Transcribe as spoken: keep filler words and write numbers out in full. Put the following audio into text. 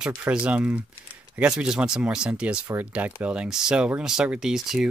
Prism, I guess we just want some more Cynthias for deck building. So we're going to start with these two.